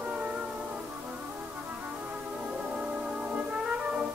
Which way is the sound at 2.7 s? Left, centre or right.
Centre.